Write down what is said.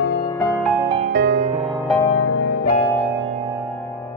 (no speech)